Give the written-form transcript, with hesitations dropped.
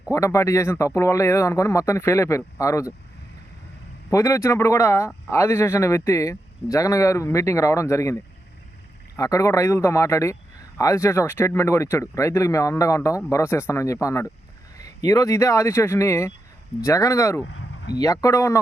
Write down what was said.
కూటమి పార్టీ చేసిన తప్పుల వల్ల ఏదో అనుకొని మొత్తాన్ని ఫెయిల్ అయిపోయారు ఆ రోజు. పొదిలి వచ్చినప్పుడు కూడా ఆదిశేషు అనే వ్యక్తి జగన్ గారు మీటింగ్ రావడం జరిగింది. అక్కడ కూడా రైతులతో మాట్లాడి ఆదిశేషు ఒక స్టేట్మెంట్ కూడా ఇచ్చాడు, రైతులకు మేము అండగా ఉంటాం, భరోసా ఇస్తామని చెప్పి అన్నాడు. ఈరోజు ఇదే ఆదిశేషుని జగన్ గారు ఎక్కడో ఉన్న